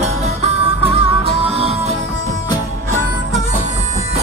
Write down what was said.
(no speech)